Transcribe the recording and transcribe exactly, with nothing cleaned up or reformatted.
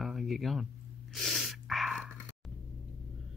Uh, get going. Ah.